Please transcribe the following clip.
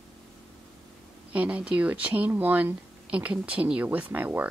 And I do a chain 1 and continue with my work.